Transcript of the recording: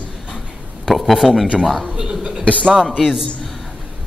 Performing Jumu'ah. Islam is